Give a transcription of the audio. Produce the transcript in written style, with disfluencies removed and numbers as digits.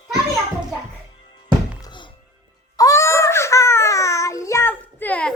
Tabii yapacak. Oha! Yaptı.